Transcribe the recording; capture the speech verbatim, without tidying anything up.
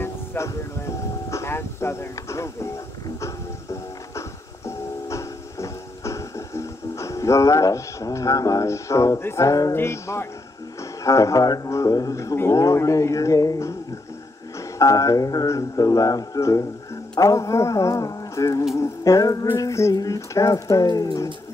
Sutherland, Ann Sothern movie. The last time I saw This is Dean Martin. Her heart was warm and gay. I heard the laughter of her heart in every street cafe.